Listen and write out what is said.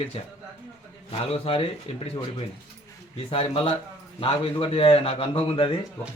గెలిచా, నాలుగోసారి ఎంపీటీసీ ఓడిపోయినా. ఈసారి మళ్ళీ నాకు ఎందుకంటే నాకు అనుభవం ఉంది అది.